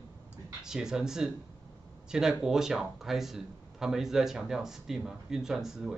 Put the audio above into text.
写程式，现在国小开始，他们一直在强调 STEAM 啊，运算思维。